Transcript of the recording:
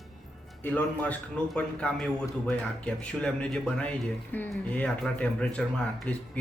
Elon મસ્કનું પણ કામ એવું હતું ભાઈ, આ કેપ્સ્યુલ એમને જે બનાવી છે એ આટલા ટેમ્પરેચરમાં આટલી સ્પીડ.